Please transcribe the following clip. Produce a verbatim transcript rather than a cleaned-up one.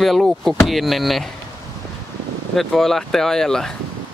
Vielä luukku kiinni, niin nyt voi lähteä ajella.